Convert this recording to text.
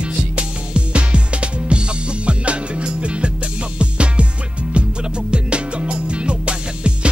I put my nine in the clip and let that motherfucker whip. When I broke that nigga off, you know I had to.